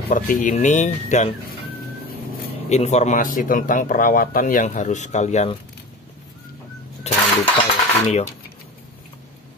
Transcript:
Seperti ini, dan informasi tentang perawatan yang harus kalian jangan lupa ya, ini yo.